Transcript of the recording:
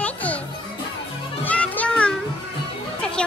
야, 귀여워. 진짜 귀여워.